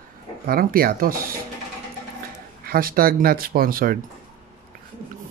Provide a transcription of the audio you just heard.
Parang Piattos. #NotSponsored.